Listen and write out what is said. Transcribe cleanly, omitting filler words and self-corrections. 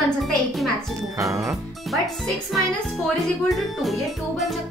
बन सकता है एक ही मैचस्टिक। हाँ। But 6 minus 4 is equal to 2, ये 2 बन सकता।